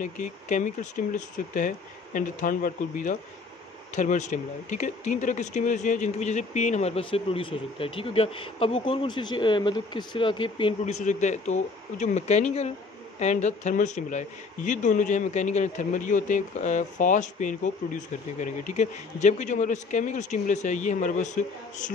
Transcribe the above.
कि chemical stimulus हो सकता है and the third what could be the thermal stimuli, ठीक है। तीन तरह के स्टिमुलस हैं जिनकी वजह से पेन हमारे पास से प्रोड्यूस हो सकता है, ठीक है क्या। अब वो कौन कौन से मतलब किस तरह के पेन प्रोड्यूस हो सकता है, तो जो mechanical and the thermal stimuli, ये दोनों जो है mechanical and thermal ये होते हैं फास्ट पेन को प्रोड्यूस करते करेंगे, ठीक है। जबकि जो हमारे पास केमिकल स्टिमुलस है ये हमारे पास।